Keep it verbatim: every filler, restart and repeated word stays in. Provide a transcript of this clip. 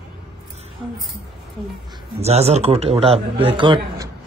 जाजरकोट एउटा बेकट।